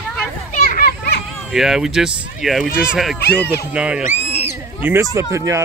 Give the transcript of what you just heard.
Yeah, we just killed the piñata. You missed the piñata.